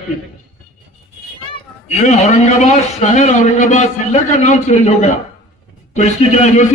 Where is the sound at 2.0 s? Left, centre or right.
Left.